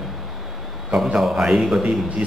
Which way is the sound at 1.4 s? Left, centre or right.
Centre.